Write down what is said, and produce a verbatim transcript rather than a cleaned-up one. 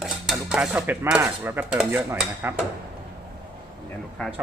ถ้าลูกค้าชอบเผ็ดมากเราก็เติมเยอะหน่อยนะครับ เนี่ยลูกค้าชอบ